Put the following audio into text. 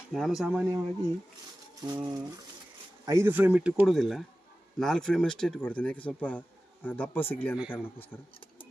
ನಾನು ಸಾಮಾನ್ಯವಾಗಿ 5 ಫ್ರೇಮ್ ಇಟ್ಟು ಕೊಡೋದಿಲ್ಲ, 4 ಫ್ರೇಮ್ ಅಷ್ಟೇ ಇಟ್ಟು ಕೊಡ್ತೇನೆ. ಯಾಕೆ ಸ್ವಲ್ಪ ದಪ್ಪ ಸಿಗಲಿ ಅನ್ನೋ ಕಾರಣಕ್ಕೋಸ್ಕರ.